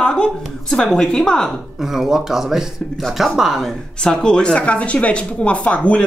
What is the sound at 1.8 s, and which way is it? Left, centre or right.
Speech, centre.